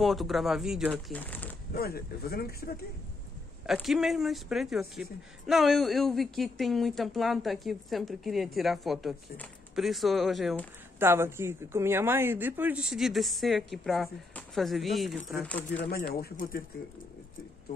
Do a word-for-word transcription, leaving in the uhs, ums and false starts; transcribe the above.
Foto, gravar vídeo aqui. Não, mas você nunca esteve aqui? Aqui mesmo nesse prédio aqui. Sim, sim. Não, eu, eu vi que tem muita planta aqui, sempre queria tirar foto aqui. Sim. Por isso hoje eu estava aqui com minha mãe e depois decidi descer aqui para fazer vídeo. Pra... Você pode vir amanhã, hoje eu vou ter que... Estou